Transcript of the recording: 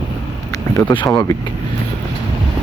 এটা তো স্বাভাবিক।